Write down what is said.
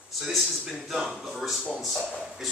So this has been done, but a response is